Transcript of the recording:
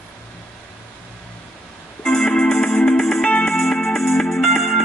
(no speech)